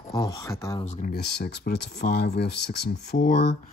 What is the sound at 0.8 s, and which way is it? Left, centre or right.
Speech, left.